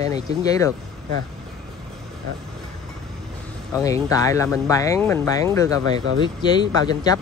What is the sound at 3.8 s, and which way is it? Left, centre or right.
Speech, centre.